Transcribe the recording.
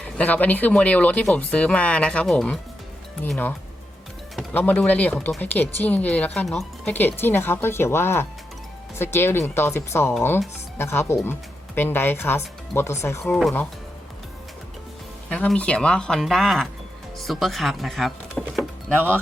นะครับ อันนี้คือโมเดลรถที่ผมซื้อมานะครับผม นี่เนาะ เรามาดูรายละเอียดของตัว packaging เลยแล้วกันเนาะ packaging นะครับก็เขียนว่าสเกล1ต่อ12 นะครับผม เป็น die-cast motorcycle เนาะ แล้วก็มีเขียนว่า Honda Super Cub นะครับ แล้วก็